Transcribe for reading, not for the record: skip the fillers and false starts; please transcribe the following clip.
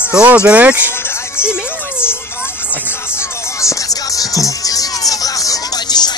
So, the next.